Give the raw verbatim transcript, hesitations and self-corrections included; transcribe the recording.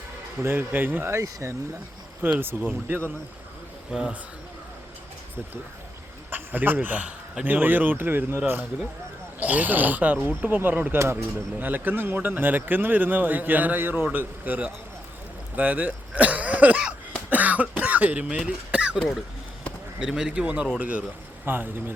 കുളിയൊക്കെ കഴിഞ്ഞ് ഇപ്പോൾ ഒരു സുഖം. മുടിയൊക്കെ ഒന്ന് സെറ്റ്, അടിപൊളി കേട്ടോ. നിങ്ങൾ ഈ റൂട്ടിൽ വരുന്നവരാണെങ്കിൽ ഏത് റൂട്ടാ, റൂട്ട് ഇപ്പം പറഞ്ഞു കൊടുക്കാൻ അറിയില്ലല്ലേ? നിലക്കുന്ന് ഇങ്ങോട്ട് തന്നെ. നിലക്കുന്ന് വരുന്ന വഴിക്കാണ്. നേരെ ഈ റോഡ് കയറുക, അതായത് എരുമേലി റോഡ്, എരുമേലിക്ക് പോകുന്ന റോഡ് കയറുക. ആ, എരുമേലി.